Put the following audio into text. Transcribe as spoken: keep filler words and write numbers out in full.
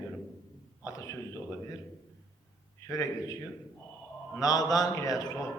Atasözü de olabilir. Şöyle geçiyor. Nadan ile sohbet.